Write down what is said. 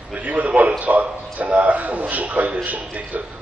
But you were the one who taught Tanakh and Lashon Kodesh and Dikduk.